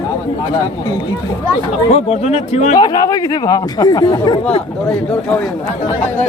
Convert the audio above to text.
ও গর্জনে।